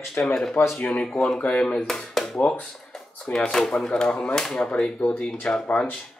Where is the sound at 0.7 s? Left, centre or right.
Left.